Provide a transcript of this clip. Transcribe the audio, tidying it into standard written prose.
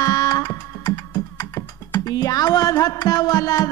ಯಾವದತ್ತ ಹೊಲದ.